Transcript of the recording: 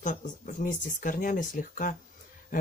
Вместе с корнями слегка.